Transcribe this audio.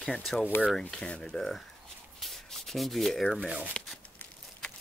Can't tell where in Canada. Came via airmail.